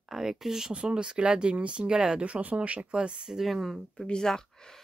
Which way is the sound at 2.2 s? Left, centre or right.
Right.